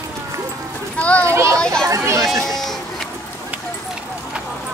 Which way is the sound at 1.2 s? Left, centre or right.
Right.